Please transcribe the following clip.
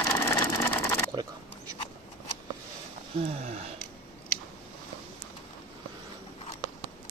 これか。よいしょ。